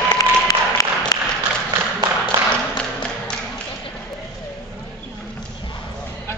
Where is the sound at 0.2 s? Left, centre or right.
Left.